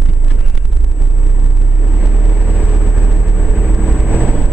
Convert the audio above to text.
(no speech)